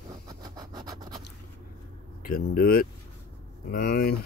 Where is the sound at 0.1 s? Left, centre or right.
Centre.